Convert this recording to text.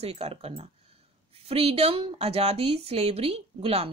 स्वीकार करना। फ्रीडम आज़ादी, स्लेवरी गुलामी।